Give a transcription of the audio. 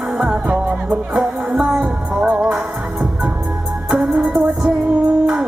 มาก่อนมันคงไม่พอ เป็นตัวจริง